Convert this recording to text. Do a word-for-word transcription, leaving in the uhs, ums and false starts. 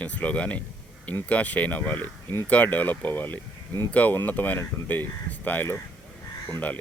కానీ ఇంకా షైన్ అవ్వాలి, ఇంకా డెవలప్ అవ్వాలి, ఇంకా ఉన్నతమైనటువంటి స్థాయిలో ఉండాలి.